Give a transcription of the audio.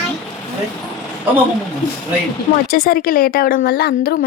మేము వచ్చేసరికి లేట్ అవ్వడం వల్ల అందరూ.